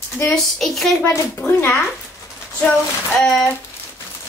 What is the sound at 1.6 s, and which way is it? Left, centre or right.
Speech, left.